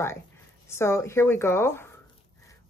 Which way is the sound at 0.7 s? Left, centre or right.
Centre.